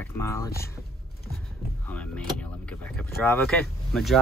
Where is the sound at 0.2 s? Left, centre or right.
Centre.